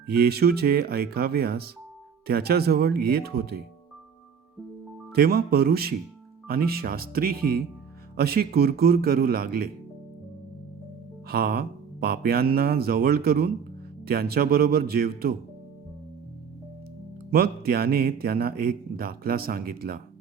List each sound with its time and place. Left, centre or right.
0.1 s a man's voice: right
5.1 s a man's voice: right
11.3 s a man's voice: right
17.3 s a man's voice: right